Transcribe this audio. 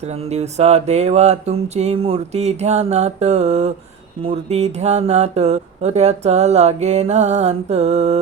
रात्रंदिवसा देवा तुमची मूर्ती ध्यानात, मूर्ती ध्यानात, त्याचा लागेना अंत.